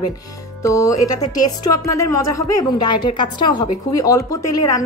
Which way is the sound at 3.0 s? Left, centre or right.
Centre.